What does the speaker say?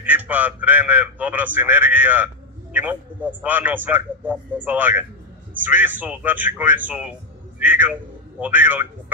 Ekipa, trener, dobra sinergija i momcima stvarno svaka čast na zalaganje. Svi su, znači, koji su igrali, odigrali su.